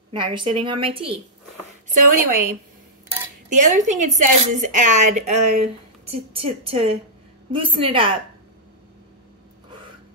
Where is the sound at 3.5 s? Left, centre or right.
Right.